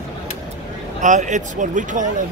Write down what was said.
It's what we call a